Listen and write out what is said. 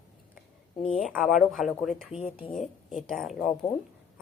নিয়ে আবারও ভালো করে ধুয়ে নিয়ে এটা লবণ।